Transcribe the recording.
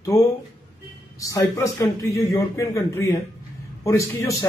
तो Cyprus country जो European country है और इसकी जो।